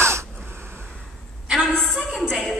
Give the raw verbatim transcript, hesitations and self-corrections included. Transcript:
And on the second day of